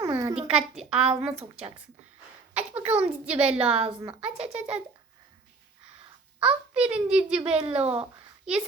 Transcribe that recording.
Mı? Dikkatli ağzına sokacaksın. Aç bakalım Cicciobello ağzını. Aç aç aç aç. Aferin Cici Bello. Yes.